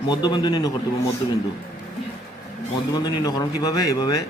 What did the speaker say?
মধ্যবিন্দু নির্ণয় করতে হবে। মধ্যবিন্দু নির্ণয় করুন কীভাবে? এভাবে।